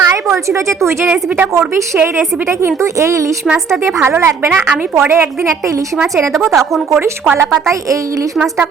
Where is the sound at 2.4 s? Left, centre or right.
Right.